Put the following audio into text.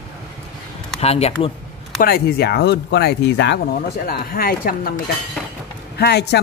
Hàng đẹp luôn. Con này thì rẻ hơn, con này thì giá của nó sẽ là 250k.